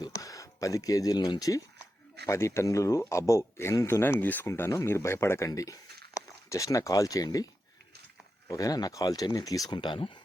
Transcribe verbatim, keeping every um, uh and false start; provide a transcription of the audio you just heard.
పది కేజీల నుంచి పది టన్నులు అబౌవ్ ఎంతున్నా నేను తీసుకుంటాను. మీరు భయపడకండి. జస్ట్ నాకు కాల్ చేయండి, ఓకేనా? నాకు కాల్ చేయండి, నేను తీసుకుంటాను.